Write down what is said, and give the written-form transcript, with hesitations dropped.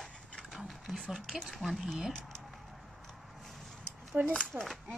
Oh, we forget one here. For this one.